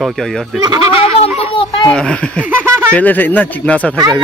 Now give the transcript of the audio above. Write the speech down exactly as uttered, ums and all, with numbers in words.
क्या यार देखो, हम तो मोटा है। पहले से इतना चिकना सा था।